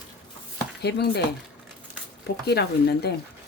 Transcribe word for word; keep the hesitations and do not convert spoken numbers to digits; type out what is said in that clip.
해병대 복귀라고 있는데.